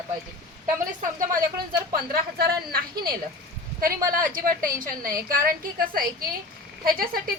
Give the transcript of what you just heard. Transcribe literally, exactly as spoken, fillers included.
पाहिजे. त्यामुळे समजा माझ्याकडून जर पंधरा हजार नाही नेलं तरी मला अजिबात टेन्शन नाही, कारण की कसं आहे की ह्याच्यासाठी.